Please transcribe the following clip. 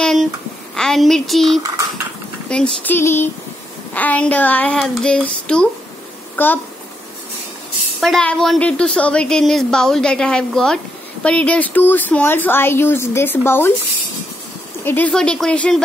And mirchi, means chili, and I have this two cup, but I wanted to serve it in this bowl that I have got, but it is too small, so I used this bowl. It is for decoration.